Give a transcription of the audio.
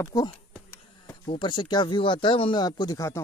आपको ऊपर से क्या व्यू आता है वो मैं आपको दिखाता हूँ।